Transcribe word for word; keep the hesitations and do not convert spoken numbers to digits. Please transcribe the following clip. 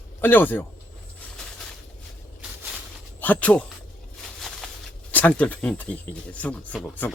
안녕하세요. 화초 장돌팽입니다. 수국 수국 수국.